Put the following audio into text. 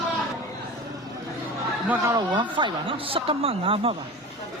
အမှတ်ကတော့15ပါနော်17မှတ်5မှတ်ပါ။